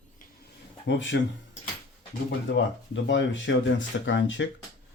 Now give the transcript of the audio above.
В общем, дубль 2. Добавив ще один стаканчик.